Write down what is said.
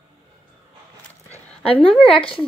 I've never actually